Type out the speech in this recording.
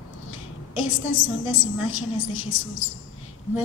Estas son las imágenes de Jesús.